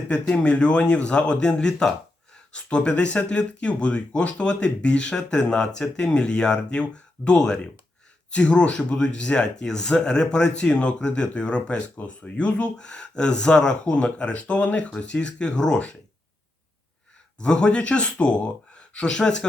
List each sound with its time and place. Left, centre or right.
0.1 s speech: centre
17.4 s speech: centre